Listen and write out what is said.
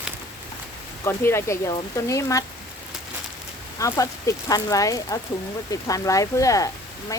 ก่อนที่เราจะย้อมตัวนี้มัด เอาพลาสติกพันไว้ เอาถุงพลาสติกพันไว้เพื่อไม่